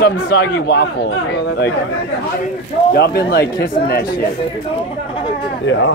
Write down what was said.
Some soggy waffle. Like, y'all been like kissing that shit. Yeah.